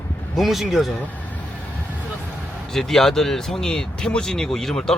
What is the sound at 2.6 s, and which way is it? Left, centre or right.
Speech, centre.